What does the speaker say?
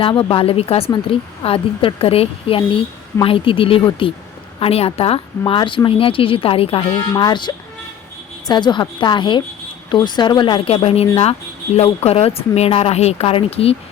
व बालविकास मंत्री आदिती तटकरे यांनी माहिती दिली होती. आणि आता मार्च महिन्याची जी तारीख आहे, मार्चचा जो हप्ता आहे तो सर्व लाडक्या बहिणींना लवकरच मिळणार आहे, कारण की.